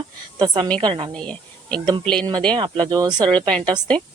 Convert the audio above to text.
तसा मी करणार नाही आहे. एकदम प्लेनमध्ये आपला जो सरळ पॅन्ट असते.